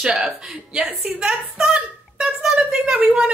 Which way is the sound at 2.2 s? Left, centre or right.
Centre.